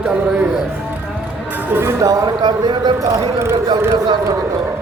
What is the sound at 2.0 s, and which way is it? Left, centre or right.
Speech, right.